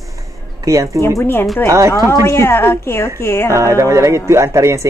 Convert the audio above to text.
Ke yang tu? Yang bunian tu eh? Ah, oh ya, okey. Ah, dan banyak lagi tu antara yang saya.